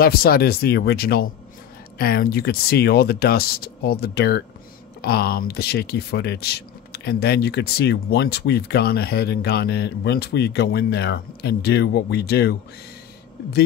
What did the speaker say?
Left side is the original, and you could see all the dust, all the dirt, the shaky footage. And then you could see once we've gone ahead and gone in, once we go in there and do what we do, the